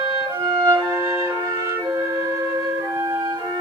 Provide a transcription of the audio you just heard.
(no speech)